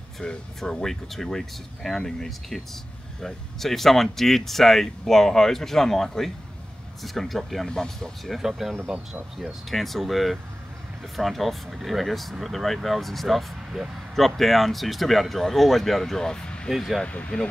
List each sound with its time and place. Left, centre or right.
0.2 s speech: left
0.6 s speech: centre
8.4 s speech: centre
8.7 s speech: right
9.5 s speech: centre
16.7 s speech: centre
17.0 s speech: left